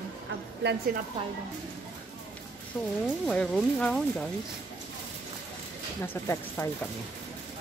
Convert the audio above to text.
Pflanzenabteilung. So, we're roaming around, guys. Nasa textile kami.